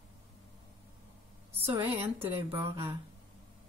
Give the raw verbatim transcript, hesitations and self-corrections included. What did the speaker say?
Så är inte det bara.